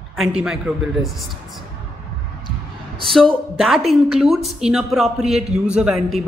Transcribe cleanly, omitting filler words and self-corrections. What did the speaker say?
Antimicrobial resistance. So that includes inappropriate use of antibiotics.